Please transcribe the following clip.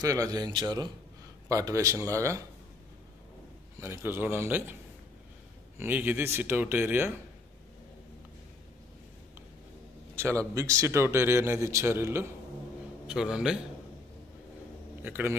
ఇలా చేయించారు పార్టివేషన్ లాగా. మరి ఇక్కడ చూడండి, మీకు ఇది సిట్అవుట్ ఏరియా. చాలా big sit-out area అనేది ఇచ్చారు వీళ్ళు. చూడండి ఇక్కడ.